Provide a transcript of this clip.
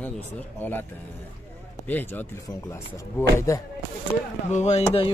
Do'stlar, holati. Bejo telefon qilasizlar. Buvayda. Buvayda.